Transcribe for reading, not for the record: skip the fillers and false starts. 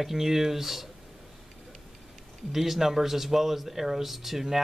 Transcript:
I can use these numbers as well as the arrows to